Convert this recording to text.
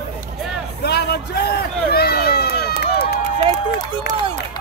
Bravo Jack! Sei tutti noi!